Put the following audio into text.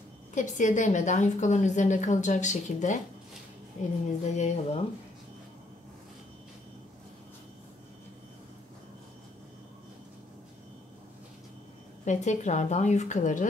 Tepsiye değmeden yufkaların üzerinde kalacak şekilde elimizle yayalım. Ve tekrardan yufkaları